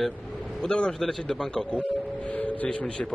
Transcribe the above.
Udało nam się dolecieć do Bangkoku. Chcieliśmy dzisiaj